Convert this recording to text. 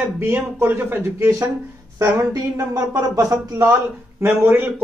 BM college of education, 17 number पर बसंत लाल memorial.